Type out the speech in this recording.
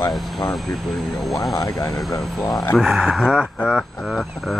Fly his car and people are going to go, wow, that guy knows how to fly.